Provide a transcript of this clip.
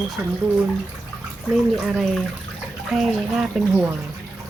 สมบูรณ์ ไม่มีอะไร ให้น่าเป็นห่วง